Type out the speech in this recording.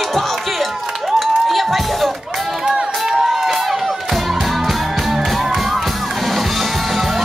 Палки! Я поеду!